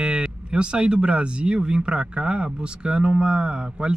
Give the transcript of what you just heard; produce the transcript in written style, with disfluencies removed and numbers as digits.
Eu saí do Brasil, vim pra cá buscando uma qualidade.